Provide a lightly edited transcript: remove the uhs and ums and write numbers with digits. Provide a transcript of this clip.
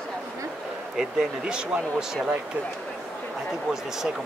And then this one was selected, I think was the second.